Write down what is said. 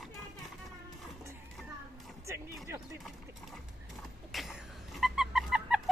चंगी।